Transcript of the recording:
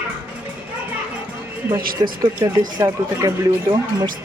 Бачите, 150 таке блюдо.